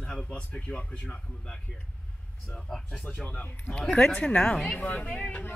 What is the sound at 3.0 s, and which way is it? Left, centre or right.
Speech, left.